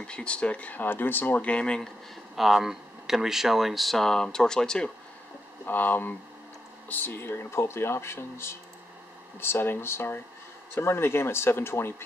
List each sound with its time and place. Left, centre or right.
0.0 s speech: centre
2.3 s speech: centre
5.7 s speech: left